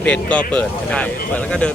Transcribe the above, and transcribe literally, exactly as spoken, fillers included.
เอ็ดก็เปิดใช่ไหม ใช่ ครับ เปิดแล้วก็เดิน